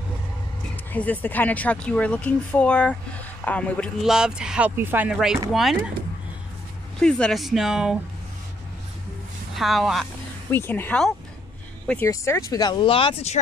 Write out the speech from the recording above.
Is this the kind of truck you were looking for? We would love to help you find the right one. Please let us know how we can help with your search. We got lots of trucks.